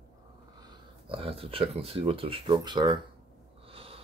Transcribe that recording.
I have to check and see what their strokes are.